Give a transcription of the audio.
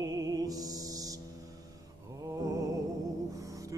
Auf.